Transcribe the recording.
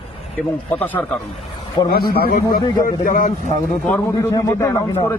এবং হতাশার কারণ। কর্মবিরতির মধ্যেই গেছে, কর্মবিরতি যেটা অ্যানাউন্স।